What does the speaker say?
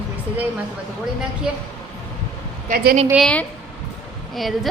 થઈ જાય, માથું બાથું ઓળી નાખીએ. કાજેની બેન એ.